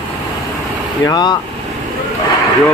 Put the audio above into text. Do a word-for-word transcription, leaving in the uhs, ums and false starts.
यहाँ जो।